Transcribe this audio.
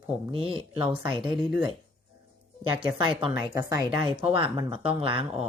ผมนี้เราใส่ได้เรื่อยๆ อยากจะใส่ตอนไหนก็ใส่ได้ เพราะว่ามันบ่ต้องล้างออก